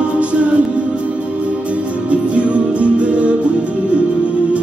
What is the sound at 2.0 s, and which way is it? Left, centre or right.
Music, right.